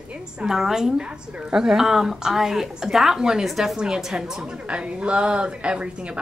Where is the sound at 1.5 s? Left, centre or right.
Centre.